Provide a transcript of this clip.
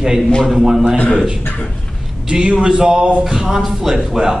More than one language? Do you resolve conflict well?